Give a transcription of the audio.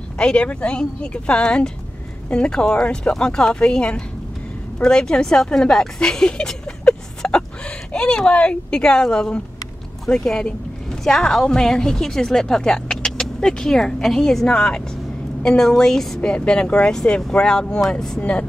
Ate everything he could find in the car and spilt my coffee and relieved himself in the back seat. So anyway, you gotta love him. Look at him. See, our old man, he keeps his lip poked out. Look here. And he is not in the least bit been aggressive, growled once, nothing.